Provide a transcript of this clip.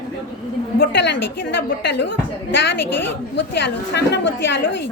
బుట్టలండి, కింద బుట్టలు, దానికి ముత్యాలు, సన్న ముత్యాలు.